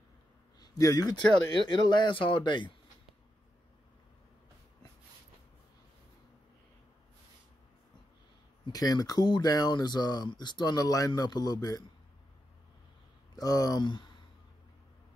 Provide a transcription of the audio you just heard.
Yeah, you can tell that it'll last all day. Okay, and the cool down is it's starting to lighten up a little bit.